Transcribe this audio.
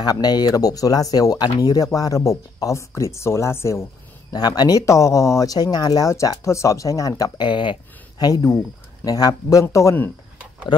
ครับในระบบโซลาร์เซลล์อันนี้เรียกว่าระบบ off grid โซลาร์เซลล์นะครับอันนี้ต่อใช้งานแล้วจะทดสอบใช้งานกับแอร์ให้ดูนะครับเบื้องต้น